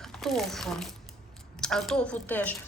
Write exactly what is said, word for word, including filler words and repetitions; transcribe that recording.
Тофу. А тофу теж.